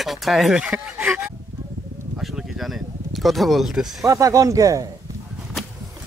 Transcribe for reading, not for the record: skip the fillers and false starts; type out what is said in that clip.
আসলে কি জানেন, কথা বলতেছে। কথা কোন কে?